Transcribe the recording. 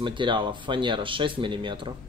Материала фанера 6 мм.